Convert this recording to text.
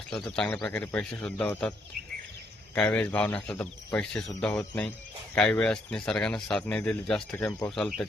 असला तर चांगल्या प्रकारे पैसेसुद्धा होतात. काही वेळेस भाव नसला तर पैसेसुद्धा होत नाही. काही वेळेस निसर्गानं साथ नाही दिली, जास्त कमी पाऊस आला.